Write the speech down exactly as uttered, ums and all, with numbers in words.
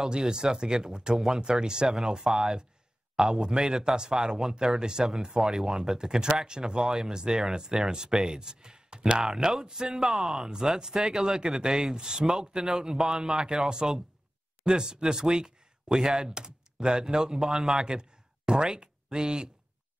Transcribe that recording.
L D would still have to get to one thirty-seven oh five. Uh, we've made it thus far to one thirty-seven forty-one, but the contraction of volume is there, and it's there in spades. Now, notes and bonds. Let's take a look at it. They smoked the note and bond market also this, this week. We had the note and bond market break the